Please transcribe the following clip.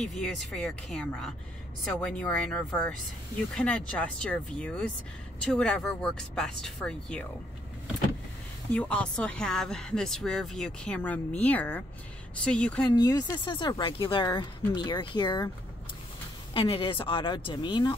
Views for your camera. So when you are in reverse, you can adjust your views to whatever works best for you. You also have this rear view camera mirror. So you can use this as a regular mirror here, and it is auto dimming.